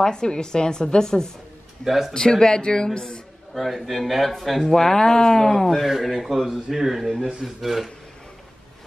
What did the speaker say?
I see what you're saying. So this is That's the two bedrooms. Right, then that fence Wow. closes off there and then closes here, and then this is the.